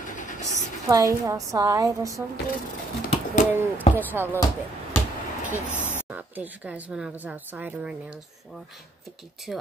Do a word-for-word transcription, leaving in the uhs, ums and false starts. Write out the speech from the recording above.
Just play outside or something. Then catch y'all a little bit. Peace. I update you guys when I was outside, and right now it's four fifty-two.